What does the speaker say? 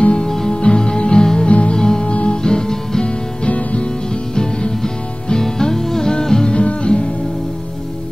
(no speech)